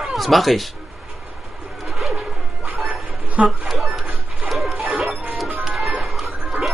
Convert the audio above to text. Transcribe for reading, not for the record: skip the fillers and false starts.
Was mache ich?